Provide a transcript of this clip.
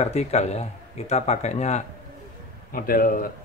Vertikal ya, kita pakainya model.